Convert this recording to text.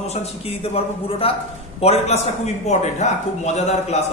Motion শিখিয়ে দিতে পারবো পুরোটা। পরের ক্লাসটা খুব ইম্পর্টেন্ট, হ্যাঁ, খুব মজাদার ক্লাস।